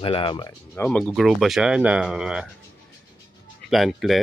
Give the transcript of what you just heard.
Halaman. No? Mag-grow ba siya ng plantlets?